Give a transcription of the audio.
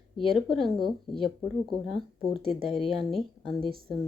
ఎరుపు రంగు ఎప్పుడూ కూడా పూర్తి ధైర్యాన్ని అందిస్తుంది.